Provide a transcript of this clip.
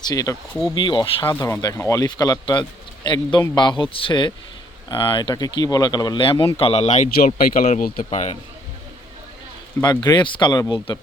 এটা খুবই অসাধারণ। দেখেন অলিভ কালারটা একদম, বা হচ্ছে এটাকে কি বলা colour, lemon colour, light জলপাই কালার বলতে পারেন বা গ্রেপস কালার বলতে।